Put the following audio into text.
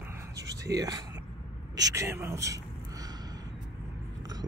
Just here, just came out.